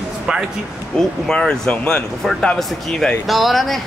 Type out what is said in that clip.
Spark ou o maiorzão? Mano, confortável esse aqui, hein, velho. Da hora, né?